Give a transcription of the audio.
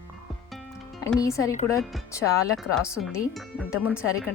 And ఈ శారీ కూడా చాలా క్రాస్ ఉంది. ఇంతకుముందు శారీ కంటే.